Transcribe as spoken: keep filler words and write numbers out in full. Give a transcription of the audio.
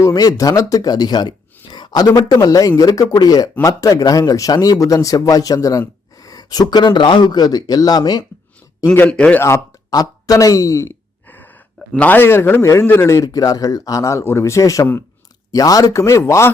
குருவுமே தனத்துக்கு அதிகாரி. அது மட்டுமல்ல, இங்க இருக்கக்கூடிய மற்ற கிரகங்கள் சனி, புதன், செவ்வாய், சந்திரன், சுக்கிரன், ராகு, கேது எல்லாமே இங்கே அத்தனை நாயகர்களும் எழுந்தருளியிருக்கிறார்கள். ஆனால் ஒரு விசேஷம், யாருக்குமே வாக.